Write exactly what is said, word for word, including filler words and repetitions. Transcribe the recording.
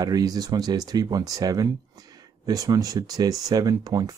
Batteries. This one says three point seven. This one should say seven point